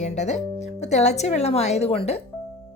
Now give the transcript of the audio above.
ചെയ്യേണ്ടത്. അപ്പോൾ തിളച്ച വെള്ളമായതുകൊണ്ട്